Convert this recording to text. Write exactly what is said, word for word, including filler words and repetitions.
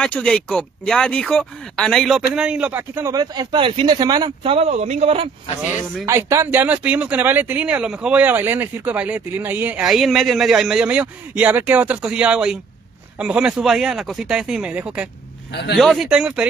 Nachos Jacob, ya dijo Anaí López, Anaí López, aquí están los boletos, es para el fin de semana, sábado o domingo, ¿verdad? Así es. Ahí están, ya nos despedimos con el baile de Tilín y a lo mejor voy a bailar en el circo de baile de Tilín, ahí, ahí en medio, en medio, ahí en medio, en medio, y a ver qué otras cosillas hago ahí. A lo mejor me subo ahí a la cosita esa y me dejo caer. Yo sí tengo experiencia.